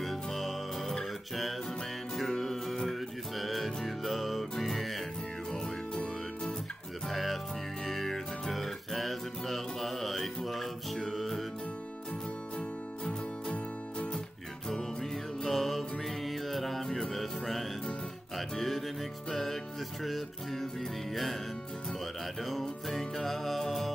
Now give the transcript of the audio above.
As much as a man could. You said you loved me and you always would. The past few years it just hasn't felt like love should. You told me you loved me, that I'm your best friend. I didn't expect this trip to be the end, but I don't think I'll